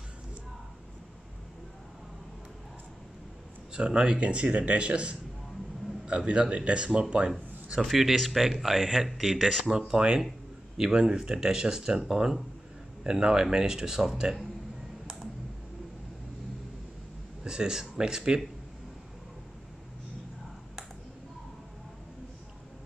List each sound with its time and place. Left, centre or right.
3.7 s a man's voice: right
7.8 s speech: centre
9.7 s speech: centre
13.0 s speech: centre
17.4 s speech: centre